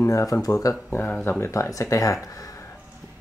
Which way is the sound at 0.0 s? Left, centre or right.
Left.